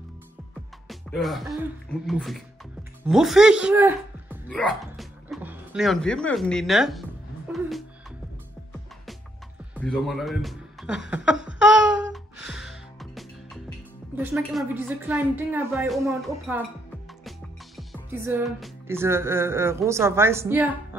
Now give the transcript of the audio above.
Ja, und muffig. Muffig? Ja. Leon, wir mögen die, ne? Wie soll man da denn? Der schmeckt immer wie diese kleinen Dinger bei Oma und Opa. Diese rosa-weißen? Ja.